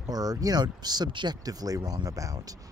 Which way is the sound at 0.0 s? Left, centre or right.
Right.